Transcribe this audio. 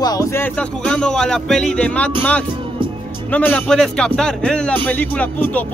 O sea, estás jugando a la peli de Mad Max. No me la puedes captar, es la película, puto.